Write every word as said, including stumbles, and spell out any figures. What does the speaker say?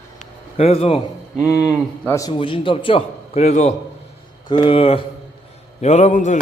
그래도 음 날씨 무진 덥죠? 그래도 그 여러분들.